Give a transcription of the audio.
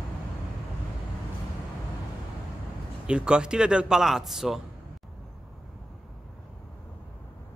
Il cortile del palazzo.